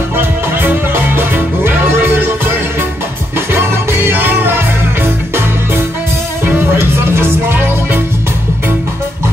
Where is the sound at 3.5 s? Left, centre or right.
Right.